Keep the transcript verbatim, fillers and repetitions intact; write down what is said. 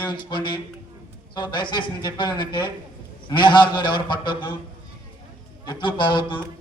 ఉపయోగించుకోండి. సో దయచేసి నేను చెప్పేది ఏంటంటే, స్నేహాల ఎవరు పట్టొద్దు, ఎత్తు పోవద్దు.